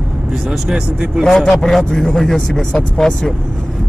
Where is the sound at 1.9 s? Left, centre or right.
Centre.